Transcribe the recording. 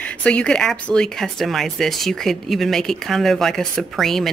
So you could absolutely customize this. You could even make it kind of like a Supreme.